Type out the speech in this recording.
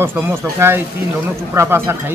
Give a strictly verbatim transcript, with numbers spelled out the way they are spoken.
Mosto mosto khai tin no chupra basa khai.